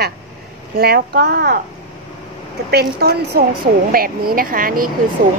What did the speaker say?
แล้วก็ จะเป็นต้นทรงสูงแบบนี้นะคะ นี่คือสูง